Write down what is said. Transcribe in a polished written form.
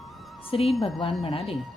श्री भगवान म्हणाले.